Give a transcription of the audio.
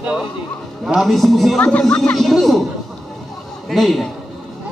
Dámy si musí odbrzdit ruční brzdu. Nejde.